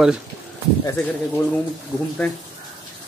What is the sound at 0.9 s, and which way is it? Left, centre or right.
Speech, centre.